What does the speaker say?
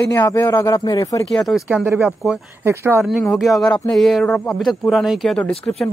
यहाँ पे, और अगर आपने रेफर किया तो इसके अंदर भी आपको एक्स्ट्रा अर्निंग होगी। अगर आपने ये एयर ड्रॉप अभी तक पूरा नहीं किया तो डिस्क्रिप्शन।